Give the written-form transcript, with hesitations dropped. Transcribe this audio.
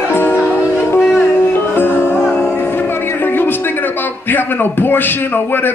Anybody in here, you was thinking about having an abortion or whatever.